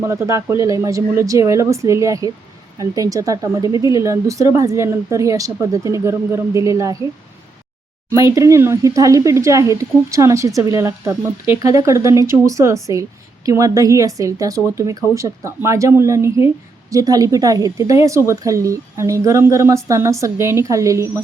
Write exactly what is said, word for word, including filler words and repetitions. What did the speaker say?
मला तर दाखवलेलं आहे. माझी मुलं जेवायला बसलेली आहेत आणि त्यांच्या ताटामध्ये मी दिलेलं आणि दुसरं भाजल्यानंतर हे अशा पद्धतीने गरम गरम दिलेलं आहे. मैत्रिणींनो, ही थालीपीठ जे आहे ते खूप छान अशी चवीला लागतात. मग एखाद्या कडधान्याची उसळ असेल किंवा दही असेल त्यासोबत तुम्ही खाऊ शकता. माझ्या मुलांनी हे जे थालीपीठ आहे ते दह्यासोबत खाल्ली आणि गरम गरम असताना सगळ्यांनी खाल्लेली. मग.